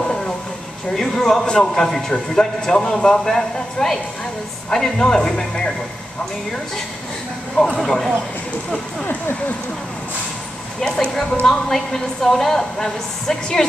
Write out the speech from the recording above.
In an old country church. You grew up in Old Country Church. Would you like to tell them about that? That's right. I didn't know that. We've been married, what, how many years? Oh, go ahead. Yes, I grew up in Mountain Lake, Minnesota. I was 6 years